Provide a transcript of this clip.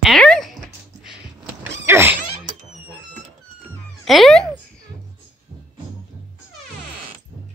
Ennard? Ennard?